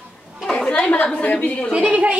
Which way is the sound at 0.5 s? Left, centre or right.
Centre.